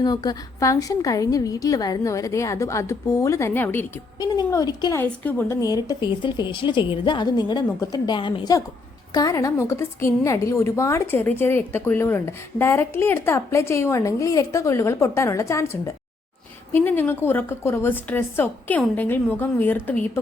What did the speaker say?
നോക്ക്, ഫംഗ്ഷൻ കഴിഞ്ഞ് വീട്ടിൽ വരുന്നവരെ ദേ അതുപോലെ തന്നെ അവിടെ ഇരിക്കും. പിന്നെ നിങ്ങൾ ഒരിക്കലും ഐസ് ക്യൂബ് കൊണ്ട് നേരിട്ട് ഫേസിൽ ഫേഷ്യൽ ചെയ്യരുത്. അത് നിങ്ങളുടെ മുഖത്ത് ഡാമേജ് ആക്കും. കാരണം മുഖത്ത് സ്കിന്നടിയിൽ ഒരുപാട് ചെറിയ ചെറിയ രക്തക്കുഴലുകളുണ്ട്. ഡയറക്റ്റ്ലി എടുത്ത് അപ്ലൈ ചെയ്യുവാണെങ്കിൽ ഈ രക്തക്കുഴലുകൾ പൊട്ടാനുള്ള ചാൻസ് ഉണ്ട്. പിന്നെ നിങ്ങൾക്ക് ഉറക്കക്കുറവ്, സ്ട്രെസ് ഒക്കെ ഉണ്ടെങ്കിൽ മുഖം വീർത്ത് വീപ്പ്.